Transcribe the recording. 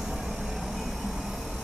(no speech)